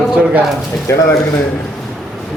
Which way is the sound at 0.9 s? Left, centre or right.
Left.